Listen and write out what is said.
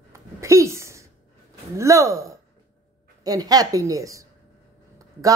Peace, love, and happiness. God.